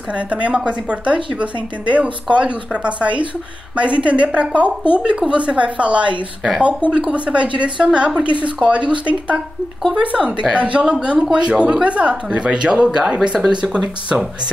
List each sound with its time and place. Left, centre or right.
0.1 s speech: right